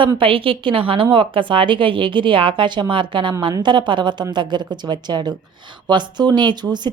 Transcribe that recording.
పైకెక్కిన హనుమ ఒక్కసారిగా ఎగిరి ఆకాశ మార్గాన మందర పర్వతం దగ్గరకు వచ్చాడు. వస్తూనే చూసి.